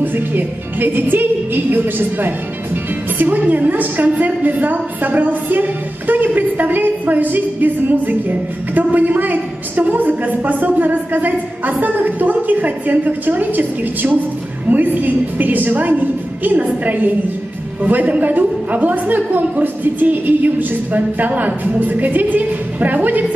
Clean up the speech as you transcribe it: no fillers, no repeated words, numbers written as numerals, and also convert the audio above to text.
Музыки для детей и юношества. Сегодня наш концертный зал собрал всех, кто не представляет свою жизнь без музыки, кто понимает, что музыка способна рассказать о самых тонких оттенках человеческих чувств, мыслей, переживаний и настроений. В этом году областной конкурс детей и юношества «Талант. Музыка. Дети» проводится.